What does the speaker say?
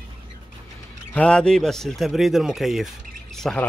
هذه بس لتبريد المكيف الصحراء.